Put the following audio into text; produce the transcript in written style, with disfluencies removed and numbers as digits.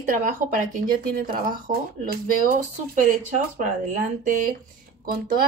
Trabajo para quien ya tiene trabajo, los veo súper echados para adelante, con toda